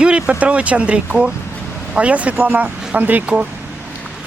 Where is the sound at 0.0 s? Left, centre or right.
Right.